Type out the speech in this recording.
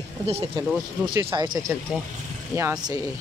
उधर से चलो, उस दूसरी साइड से चलते हैं यहाँ से।